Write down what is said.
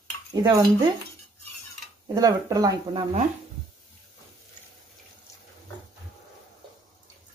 இதை வந்து இதில் விட்டுறலாம். இப்போ நம்ம.